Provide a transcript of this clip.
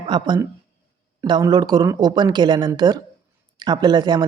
आपण डाउनलोड करून ओपन केल्यानंतर आपल्याला त्यामध्ये.